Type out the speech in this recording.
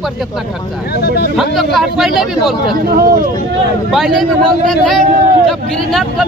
पर कितना खर्चा है? हम तो पहले भी बोलते थे जब गिरिनाथ का।